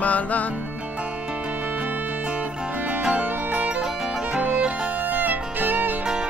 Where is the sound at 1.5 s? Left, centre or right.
Right.